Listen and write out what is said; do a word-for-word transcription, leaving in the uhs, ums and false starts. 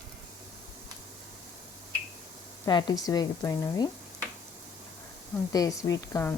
Patties వేగిపోయినవి. అంతే, sweet corn.